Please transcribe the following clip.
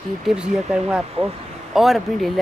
की टिप्स दिया करूँगा आपको और अपनी डेली।